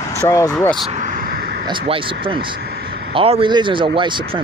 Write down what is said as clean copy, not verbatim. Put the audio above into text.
Charles Russell. That's white supremacy. All religions are white supremacy.